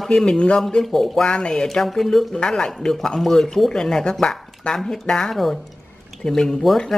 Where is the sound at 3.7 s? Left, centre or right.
Centre.